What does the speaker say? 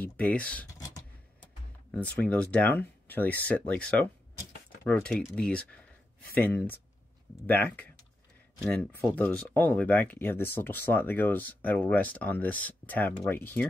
Base, and swing those down until they sit like so. Rotate these fins back, and then fold those all the way back. You have this little slot that will rest on this tab right here.